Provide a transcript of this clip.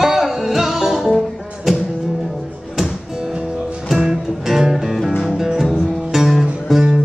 Alone.